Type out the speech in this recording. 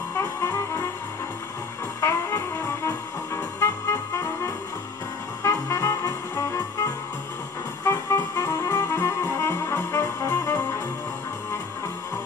(no speech)